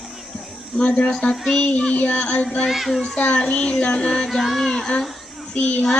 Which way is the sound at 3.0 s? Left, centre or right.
Left.